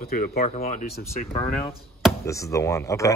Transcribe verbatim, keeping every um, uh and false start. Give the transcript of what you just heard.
Through the parking lot and do some sick burnouts. This is the one. Okay.